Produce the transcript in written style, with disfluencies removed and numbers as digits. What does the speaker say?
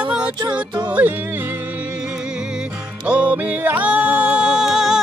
Chutohi.